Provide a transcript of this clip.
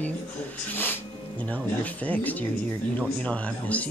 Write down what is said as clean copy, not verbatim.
You know, you're fixed. You're not having a